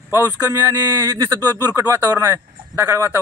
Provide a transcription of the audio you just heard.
पाऊस कमी आणि नुसतं दुर्कट वातावरण आहे, ढगाळ वातावरण.